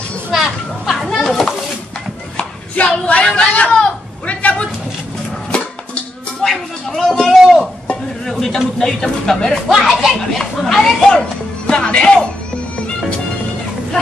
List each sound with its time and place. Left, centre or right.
0.3 s children playing: centre
2.3 s a sound: left
3.3 s speech: left
4.3 s a sound: left
5.5 s music: centre
6.4 s a sound: centre
8.3 s a man's voice: centre
9.7 s speech: centre
11.1 s speech: centre